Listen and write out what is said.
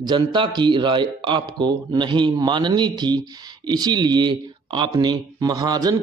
जनता की राय आपको नहीं माननी थी, इसीलिए आपने महाजन।